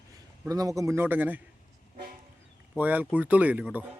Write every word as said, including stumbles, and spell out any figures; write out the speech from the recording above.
ഇവിടെ നമുക്ക് മുന്നോട്ടിങ്ങനെ പോയാൽ കുഴിത്തുള്ളി ചെല്ലും കേട്ടോ.